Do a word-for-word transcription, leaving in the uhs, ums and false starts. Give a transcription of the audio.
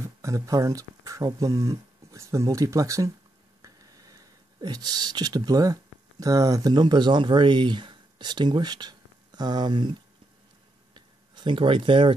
An apparent problem with the multiplexing. It's just a blur. The, the numbers aren't very distinguished. Um, I think right there.